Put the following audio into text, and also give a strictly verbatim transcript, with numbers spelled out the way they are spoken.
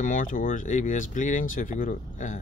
More towards A B S bleeding. So if you go to uh,